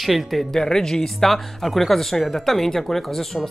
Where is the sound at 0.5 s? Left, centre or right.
Centre.